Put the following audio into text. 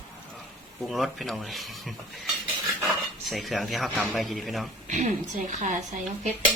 ปรุงรสพี่น้องเลย ใส่เครื่องที่เฮาตำไปกี่ดีพี่น้อง ใส่ข่าใส่มะเขือ